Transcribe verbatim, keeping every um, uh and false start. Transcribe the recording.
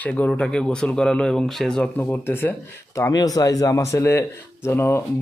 সে গরুটাকে গোসল করালো এবং সে যত্ন করতেছে। তো আমিও চাই যে আমার ছেলে যেন।